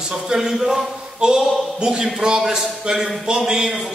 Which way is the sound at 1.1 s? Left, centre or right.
Centre.